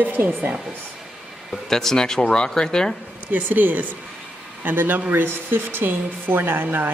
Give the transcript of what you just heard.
15 samples. That's an actual rock right there? Yes, it is. And the number is 15499.